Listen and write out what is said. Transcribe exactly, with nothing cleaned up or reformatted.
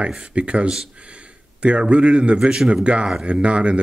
Because they are rooted in the vision of God and not in the